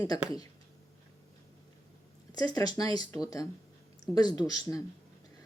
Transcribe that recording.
Такий. Це страшна істота, бездушна.